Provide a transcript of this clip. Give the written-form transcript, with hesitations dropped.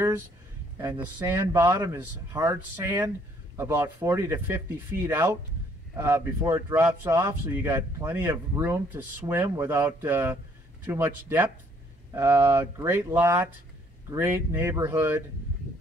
And the sand bottom is hard sand, about 40 to 50 feet out before it drops off, so you got plenty of room to swim without too much depth. Great lot, great neighborhood.